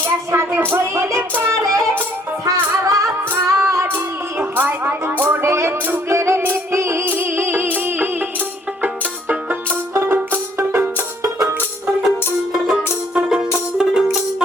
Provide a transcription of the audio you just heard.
শাদী হইলে পরে ছাড়া ছাড়ি হয়, ওরে যুগের নীতি।